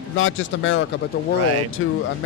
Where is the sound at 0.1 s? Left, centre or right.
Left.